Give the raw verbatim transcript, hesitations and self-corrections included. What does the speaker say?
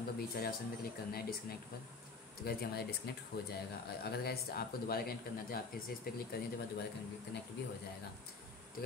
हमको बीच वाले ऑप्शन पे क्लिक करना है डिस्कनेक्ट पर। तो गाइस हमारा डिस्कनेक्ट हो जाएगा। अगर गाइस आपको दोबारा कनेक्ट करना है तो आप फिर से इस पर क्लिक करेंगे तो बाद दोबारा कनेक्ट भी हो जाएगा। तो।